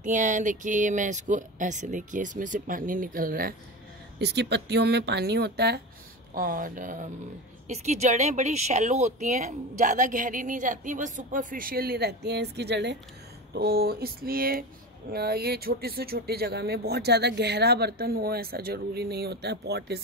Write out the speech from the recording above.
हैं। देखिए मैं इसको ऐसे, देखिए इसमें से पानी निकल रहा है, इसकी पत्तियों में पानी होता है और इसकी जड़ें बड़ी शैलो होती हैं, ज़्यादा गहरी नहीं जाती, बस सुपरफिशियल ही रहती हैं इसकी जड़ें। तो इसलिए ये छोटे से छोटी जगह में, बहुत ज़्यादा गहरा बर्तन हो ऐसा ज़रूरी नहीं होता है पॉट।